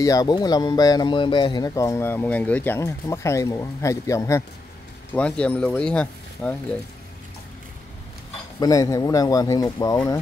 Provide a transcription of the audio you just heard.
Giờ 45 A, 50 A thì nó còn 1.500 chẳng, nó mất 20 vòng ha. Cô bác anh chị em lưu ý ha. Đó, vậy. Bên này thì cũng đang hoàn thiện một bộ nữa.